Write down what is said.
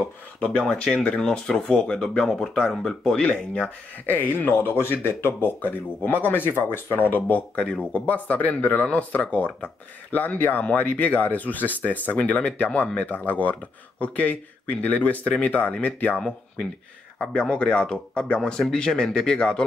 Dobbiamo accendere il nostro fuoco e dobbiamo portare un bel po' di legna, è il nodo cosiddetto bocca di lupo. Ma come si fa questo nodo bocca di lupo? Basta prendere la nostra corda, la andiamo a ripiegare su se stessa, quindi la mettiamo a metà la corda, ok? Quindi le due estremità li mettiamo, quindi abbiamo semplicemente piegato.